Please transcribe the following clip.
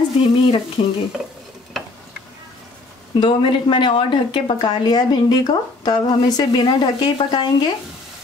धीमी ही रखेंगे। 2 मिनट मैंने और ढक के पका लिया है भिंडी को। तो अब हम इसे बिना ढके ही पकाएंगे।